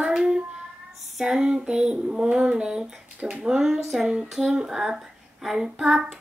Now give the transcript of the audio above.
One Sunday morning, the warm sun came up and popped.